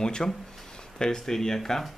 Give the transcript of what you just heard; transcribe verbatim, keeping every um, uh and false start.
Mucho. Entonces este iría acá.